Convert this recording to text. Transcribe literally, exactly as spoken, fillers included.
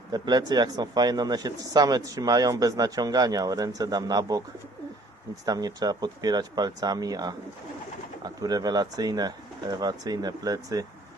Te plecy jak są fajne, one się same trzymają bez naciągania. O, ręce dam na bok, nic tam nie trzeba podpierać palcami, a, a tu rewelacyjne, rewelacyjne plecy.